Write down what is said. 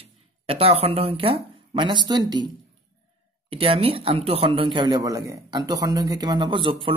এটা অখণ্ড সংখ্যা -20। এতিয়া আমি আনটো অখণ্ড সংখ্যা উলিয়াব লাগে। আনটো অখণ্ড সংখ্যা কিমান হ'ব? যোগফল।